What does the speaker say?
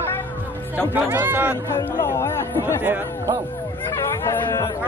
Trong sân. Không.